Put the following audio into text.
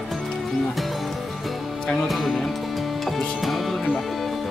嗯啊，感觉土豆片就四川的土豆片吧。